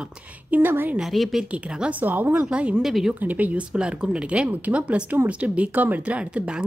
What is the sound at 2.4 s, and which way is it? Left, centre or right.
Speech, centre.